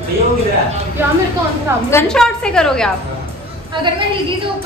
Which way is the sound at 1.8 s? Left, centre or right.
Centre.